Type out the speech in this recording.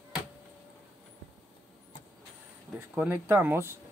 Desconectamos.